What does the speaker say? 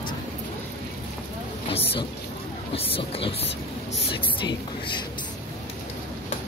We're so close. 16 cruise ships.